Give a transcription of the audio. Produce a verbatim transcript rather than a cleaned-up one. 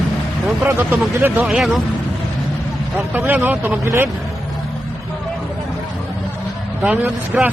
Ayan, brad, oh, tumagilid, oh. Ayan, oh. Sakto mo yan, oh, tumagilid. Dami na disgrasya.